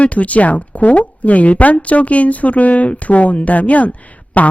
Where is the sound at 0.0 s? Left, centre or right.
Left.